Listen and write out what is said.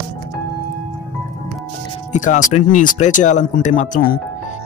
ఇక స్ప్రింట్ని స్ప్రే చేయాలనుకుంటే మాత్రం.